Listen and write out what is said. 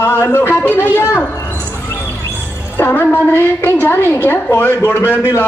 Happy भैया, सामान बांध रहे हैं, कहीं जा रहे हैं क्या? ओए गुड़ मेहंदी ला।